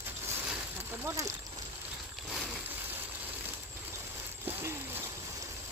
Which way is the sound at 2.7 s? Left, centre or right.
Right.